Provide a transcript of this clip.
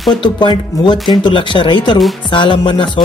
20.38 ಲಕ್ಷ ರೈತರು ಸಾಲ ಮನ್ನಾ.